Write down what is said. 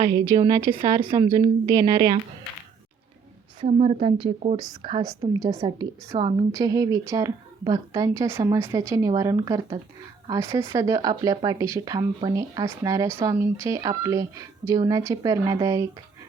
आहे. जीवनाचे सार समजून देणाऱ्या समर्थांचे कोट्स खास तुमच्यासाठी. स्वामींचे हे विचार भक्तांच्या समस्यांचे निवारण करतात. असेच सदैव आपल्या पाठीशी ठामपणे असणाऱ्या स्वामींचे आपले जीवनाचे प्रेरणादायक.